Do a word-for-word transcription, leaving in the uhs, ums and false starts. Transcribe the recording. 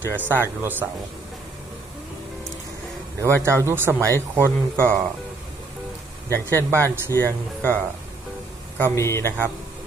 เจอซากไดโนเสาร์ หรือว่าเจ้ายุคสมัยคนก็ อย่างเช่นบ้านเชียงก็ ก็มีนะครับ